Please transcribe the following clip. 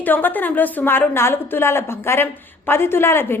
దొంగతనంలో సుమారు 4 తులాల బంగారం, 10 తులాల వెండి.